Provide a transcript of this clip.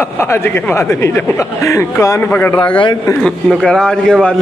आज के बाद नहीं जाऊंगा। कान पकड़ रहा है, नु कह रहा आज के बाद।